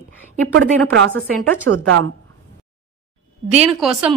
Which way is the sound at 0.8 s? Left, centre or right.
Right.